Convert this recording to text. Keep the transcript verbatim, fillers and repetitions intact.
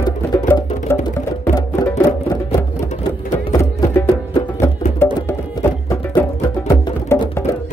(no speech)